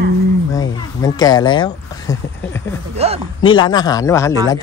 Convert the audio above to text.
ไม่ มันแก่แล้ว นี่ร้านอาหารหรือเปล่าฮะหรือร้าน